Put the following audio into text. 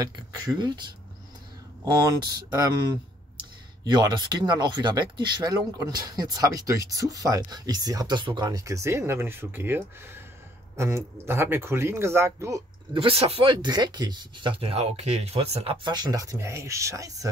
Gekühlt und ja, das ging dann auch wieder weg, die Schwellung. Und jetzt habe ich durch Zufall, ich habe das so gar nicht gesehen, ne, wenn ich so gehe, dann hat mir Colleen gesagt, du bist ja voll dreckig. Ich dachte, ja, okay, ich wollte es dann abwaschen und dachte mir, hey, scheiße.